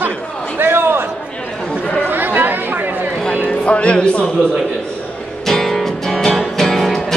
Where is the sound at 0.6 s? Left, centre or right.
Right.